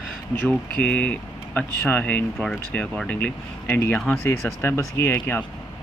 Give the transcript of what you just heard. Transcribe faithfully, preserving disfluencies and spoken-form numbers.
जो कि अच्छा है इन प्रोडक्ट्स के अकॉर्डिंगली। एंड यहाँ से सस्ता है, बस ये है कि आप।